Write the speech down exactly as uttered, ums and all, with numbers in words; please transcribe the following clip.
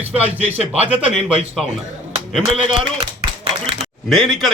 Dispatch చేసే బాధ్యత నేను వహిస్తా ఉన్నా. ఎమ్మెల్యే గారు అభివృద్ధి నేను ఇక్కడ.